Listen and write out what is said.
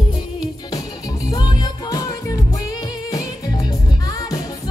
So euphoric and weak. I get so.